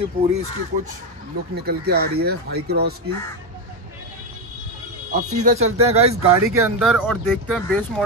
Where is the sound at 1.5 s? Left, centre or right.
Right.